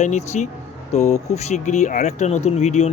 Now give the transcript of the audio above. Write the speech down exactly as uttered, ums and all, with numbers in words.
নিচ্ছি। তো খুব শিগগিরই আর একটা নতুন ভিডিও।